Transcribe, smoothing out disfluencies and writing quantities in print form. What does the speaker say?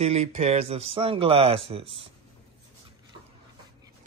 Silly pairs of sunglasses.